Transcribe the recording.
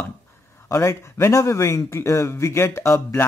Alright, whenever we get a blank